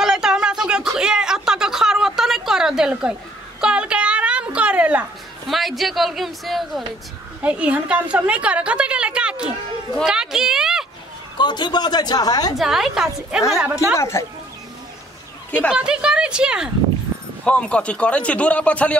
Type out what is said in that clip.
तऽ हमरा सबके एतऽ के खर ओतऽ नहि करऽ देलकै, कहलकै आराम करेला। माय जे कहलकै हम से करै छी। एहन काम सब नहि कर। कतऽ गेलै काकी? काकी कथी बाजै छ है? जाय काकी ए मरा बता। की बात है? की बात? कथी करै छी अहाँ? हम कथी करै छी? दूरा पर छलियै।